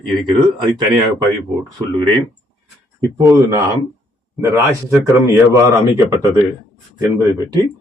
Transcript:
இருக்கிறது. அதை தனியாக பதிவு போட்டு சொல்லுகிறேன். இப்போது நாம் இந்த ராசி சக்கரம் எவ்வாறு அமைக்கப்பட்டது என்பதை பற்றி.